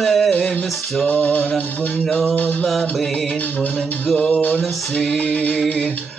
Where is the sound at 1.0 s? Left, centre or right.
Left.